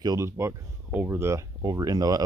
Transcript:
Killed his buck over in the